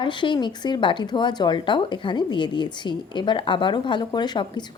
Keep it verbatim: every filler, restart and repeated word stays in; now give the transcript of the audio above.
আর সেই মিক্সির বাটি ধোয়া জলটাও এখানে দিয়ে দিয়েছি। এবার আবারও ভালো করে সব কিছু।